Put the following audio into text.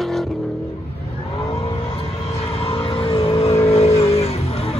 (no speech)